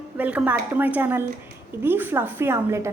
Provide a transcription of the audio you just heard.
Welcome back to my channel. ఇది fluffy omelette.